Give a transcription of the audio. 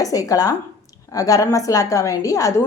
சேர்க்கலாம், கரம் மசாலாக்கா வேண்டி. அதுவும்.